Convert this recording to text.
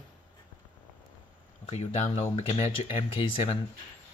Okay, you download Magic MK7.